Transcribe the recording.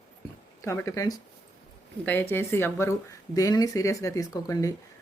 కాబట్టి ఫ్రెండ్స్, దయచేసి ఎవ్వరు దేనిని సీరియస్గా తీసుకోకండి.